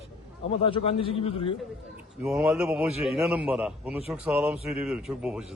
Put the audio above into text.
Ama daha çok anneci gibi duruyor. Normalde babacı, inanın bana. Bunu çok sağlam söyleyebilirim. Çok babacı.